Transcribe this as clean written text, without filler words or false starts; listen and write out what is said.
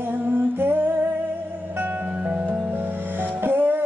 Que.